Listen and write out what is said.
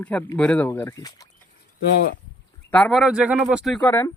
ক্ষেত ভরে যাবো আর কি। তো তারপরেও যে কোনো বস্তুই করেন।